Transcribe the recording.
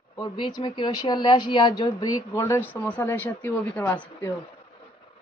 और बीच में क्रोशिया लैश या जो ब्रीक गोल्डन समोसा लैश आती है वो भी करवा सकते हो।